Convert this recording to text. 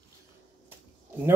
No.